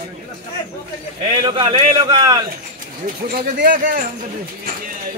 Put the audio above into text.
এই লোকাল, এই লোকাল।